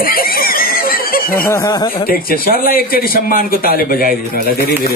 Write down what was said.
ठिक छ, सरलाई एकचोटि सम्मानको ताली बजाइदिनु होला। धेरै धेरै।